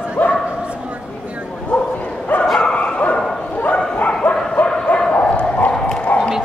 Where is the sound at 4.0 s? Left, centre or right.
Left.